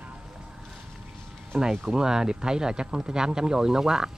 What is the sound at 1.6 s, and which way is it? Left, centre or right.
Speech, centre.